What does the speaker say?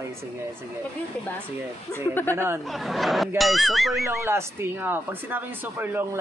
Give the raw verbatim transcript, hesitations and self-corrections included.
Sige, sige. May beauty ba? Sige, sige, ganon. Ganon guys, super long lasting. Oh, pag sinabi yung super long